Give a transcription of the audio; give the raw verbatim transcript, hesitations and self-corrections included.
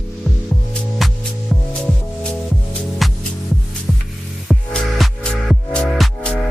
(no speech)